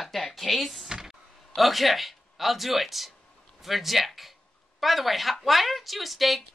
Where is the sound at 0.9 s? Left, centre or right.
Centre.